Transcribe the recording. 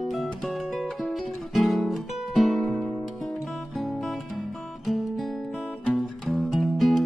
(no speech)